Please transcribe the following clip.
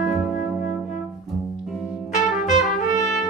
(no speech)